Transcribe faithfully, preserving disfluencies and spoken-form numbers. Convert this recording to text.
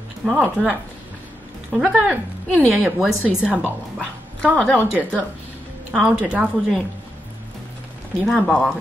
蛮好吃的。我大概一年也不会吃一次汉堡王吧，刚好在我姐这，然后我姐家附近离汉堡王。